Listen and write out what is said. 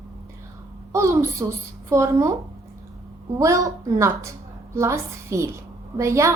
Olumsuz formu will not plus fiil və ya.